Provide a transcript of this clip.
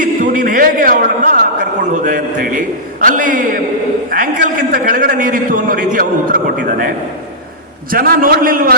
ನೀನು ಹೇಗೆ ಅವಳನ್ನ ಕರ್ಕೊಂಡು ಹೋದೆ ಅಂತೇಳಿ. ಅಲ್ಲಿ ಆಂಕಲ್ಗಿಂತ ಕೆಳಗಡೆ ನೀರಿತ್ತು ಅನ್ನೋ ರೀತಿ ಅವನು ಉತ್ತರ ಕೊಟ್ಟಿದ್ದಾನೆ. ಜನ ನೋಡ್ಲಿಲ್ವಾ?